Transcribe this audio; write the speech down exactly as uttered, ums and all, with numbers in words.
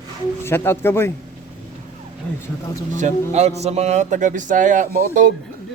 Shout out ka, boy. Ay, shout out sa mga Shout out sa mga taga Bisaya, Mautog.